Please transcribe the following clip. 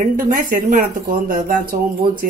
ரெண்டுமே செரிமானத்துக்கு உகந்தது தான் சோம்பும்.